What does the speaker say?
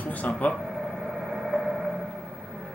Trouve sympa.